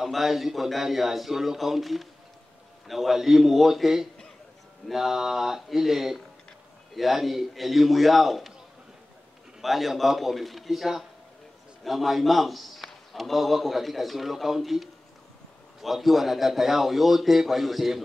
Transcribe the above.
Ambayo ziko ndani ya Isiolo County na walimu wote na ile yani elimu yao pale ambapo wamefikisha, na maimams ambao wako katika Isiolo County wakiwa na data yao yote kwa hiyo sehemu.